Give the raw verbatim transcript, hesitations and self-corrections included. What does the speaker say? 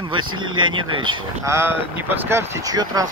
Василий Леонидович, а не подскажете, чье транспортное?